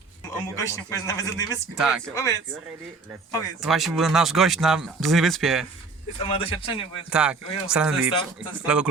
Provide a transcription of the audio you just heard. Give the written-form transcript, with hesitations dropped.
On był gościem, powiedz, na Bezludnej Wyspie. Tak. Powiedz, powiedz. To właśnie był nasz gość na Bezludnej Wyspie. On ma doświadczenie, powiedz. Tak, Serendip. To jest to? To jest to. Logo.